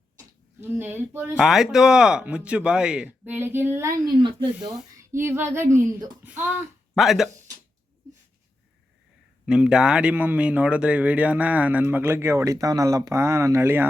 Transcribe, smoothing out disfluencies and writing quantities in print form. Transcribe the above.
Nail polish. ಆಯ್ತು, ಮುಚ್ಚು ಬಾಯಿ. ಬೆಳಗ್ಗೆಲ್ಲ ನಿನ್ ಮಕ್ಳದ್ದು, ಇವಾಗ ನಿಂದು. ಬಾ ಇದು. ನಿಮ್ಮ ಡ್ಯಾಡಿ ಮಮ್ಮಿ ನೋಡಿದ್ರೆ ವಿಡಿಯೋನ, ನನ್ನ ಮಗಳಿಗೆ ಹೊಡಿತಾವನಲ್ಲಪ್ಪ ನನ್ನ ಅಳಿಯ.